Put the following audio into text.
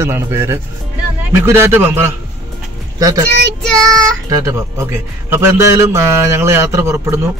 എന്നാണ് പേര്. Miku Tata palm പറ. ടാറ്റ ടാറ്റ പാം. ഓക്കെ, അപ്പൊ എന്തായാലും ഞങ്ങൾ യാത്ര പുറപ്പെടുന്നു.